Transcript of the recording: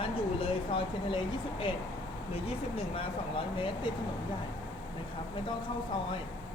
านอยู่เลยซอยเทียนทะเล 21 หรือ 21 มา 200 เมตร ติดถนนใหญ่นะครับ ไม่ต้องเข้าซอย